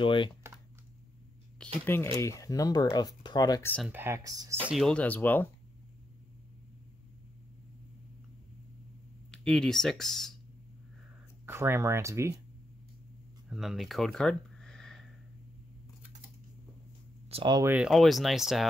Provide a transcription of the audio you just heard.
Enjoy keeping a number of products and packs sealed as well. 86 Cramorant V, and then the code card. It's always, always nice to